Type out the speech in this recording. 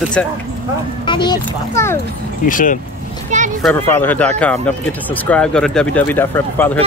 The tech. Daddy, it's closed. You should. foreverfatherhood.com. Don't forget to subscribe. Go to www.foreverfatherhood.